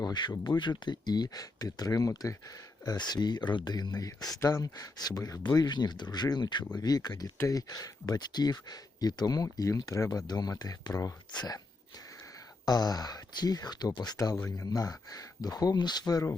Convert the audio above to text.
Щоб вижити і підтримати свій родинний стан, своїх ближніх, дружину, чоловіка, дітей, батьків, і тому їм треба думати про це. А ті, хто поставлені на духовну сферу,